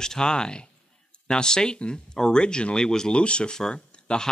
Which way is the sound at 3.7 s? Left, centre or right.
Left.